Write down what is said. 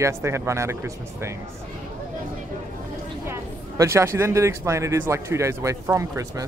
Yes, they had run out of Christmas things. Yes. But Shashy then did explain it is like 2 days away from Christmas.